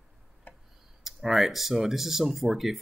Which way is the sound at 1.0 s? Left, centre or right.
Centre.